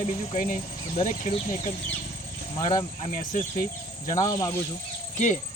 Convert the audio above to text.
બીજું કંઈ નહીં, તો દરેક ખેડૂતને એક જ મારા આ મેસેજથી જણાવવા માગું છું કે.